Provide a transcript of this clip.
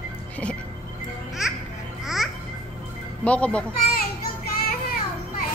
먹어, 먹어.